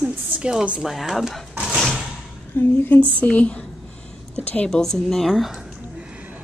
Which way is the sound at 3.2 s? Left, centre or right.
Left.